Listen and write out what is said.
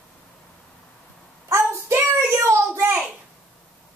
I will stare at you all day!